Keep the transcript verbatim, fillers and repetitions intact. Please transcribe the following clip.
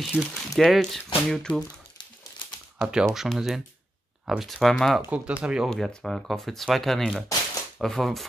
Geld von YouTube. Habt ihr auch schon gesehen. Habe ich zweimal, guck, das habe ich auch wieder zweimal gekauft. Für zwei Kanäle. Weil von,